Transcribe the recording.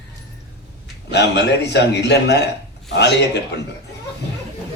நான் melody song இல்லைன்னா ஆளையே கட் பண்ணுறேன்.